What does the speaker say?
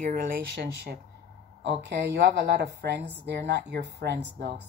Your relationship. Okay, you have a lot of friends. They're not your friends though.